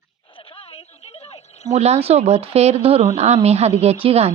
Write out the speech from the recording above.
मुलांसोबत फेर धरून आम्ही हादग्याची गाणी.